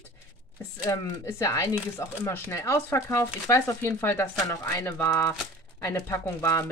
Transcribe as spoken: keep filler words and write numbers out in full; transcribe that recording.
Es ähm, ist ja einiges auch immer schnell ausverkauft. Ich weiß auf jeden Fall, dass da noch eine war, eine Packung war mit.